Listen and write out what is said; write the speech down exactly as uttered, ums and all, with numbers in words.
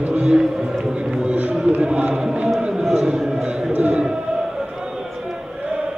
Twee, Victor Mooie schoenen te maken.